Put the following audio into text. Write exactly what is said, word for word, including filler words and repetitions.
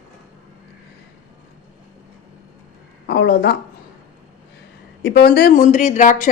அவ்வளோதான். இப்போ வந்து முந்திரி திராட்சை.